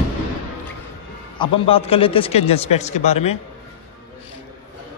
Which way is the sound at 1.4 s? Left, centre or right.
Centre.